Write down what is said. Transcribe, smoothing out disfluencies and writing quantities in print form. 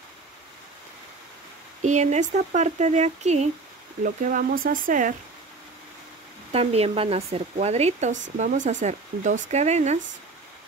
Y en esta parte de aquí, lo que vamos a hacer también van a ser cuadritos. Vamos a hacer dos cadenas.